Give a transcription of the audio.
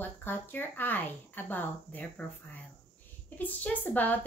What caught your eye about their profile? If it's just about